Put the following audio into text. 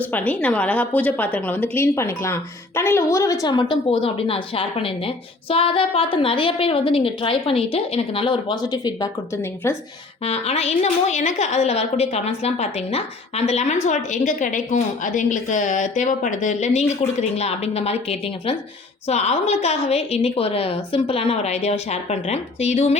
பண்ணி நம்ம அழகாக பூஜை பாத்திரங்களை வந்து க்ளீன் பண்ணிக்கலாம். தண்ணியில் ஊற வச்சா மட்டும் போதும் அப்படின்னு நான் ஷேர் பண்ணியிருந்தேன். ஸோ அதை பார்த்து நிறைய பேர் வந்து நீங்கள் ட்ரை பண்ணிவிட்டு எனக்கு நல்ல ஒரு பாசிட்டிவ் ஃபீட்பேக் கொடுத்துருந்தீங்க ஃப்ரெண்ட்ஸ். ஆனால் இன்னமும் எனக்கு அதில் வரக்கூடிய கமெண்ட்ஸ்லாம் பார்த்தீங்கன்னா, அந்த லெமன் சால்ட் எங்கே கிடைக்கும், அது எங்களுக்கு தேவைப்படுது, இல்லை நீங்கள் கொடுக்குறீங்களா அப்படிங்கிற மாதிரி கேட்டீங்க ஃப்ரெண்ட்ஸ். ஸோ அவங்களுக்காகவே இன்றைக்கி ஒரு சிம்பிளான ஒரு ஐடியாவை ஷேர் பண்ணுறேன். ஸோ இதுவுமே